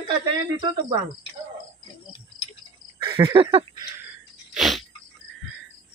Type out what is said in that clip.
Kacanya ditutup, Bang.